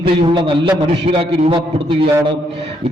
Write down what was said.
ചിന്തയുള്ള നല്ല മനുഷ്യരാക്കി രൂപപ്പെടുത്തുകയാണ്.